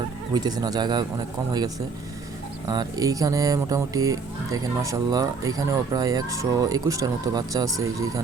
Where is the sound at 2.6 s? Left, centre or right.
Centre.